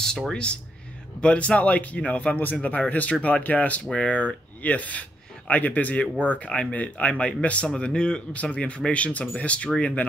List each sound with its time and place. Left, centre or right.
0.3 s speech: left
3.8 s a man's voice: centre